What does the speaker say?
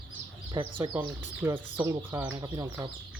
แพ็คใส่กล่องเพื่อส่งลูกค้านะครับพี่น้องครับ